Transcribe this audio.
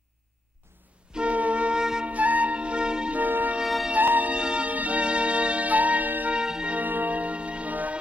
(no speech)